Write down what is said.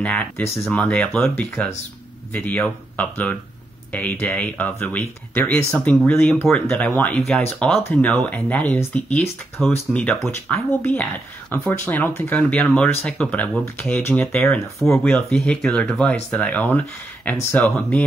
That this is a Monday upload because video upload a day of the week. There is something really important that I want you guys all to know, and that is the East Coast Meetup, which I will be at. Unfortunately, I don't think I'm going to be on a motorcycle, but I will be caging it there in the four-wheel vehicular device that I own. And so me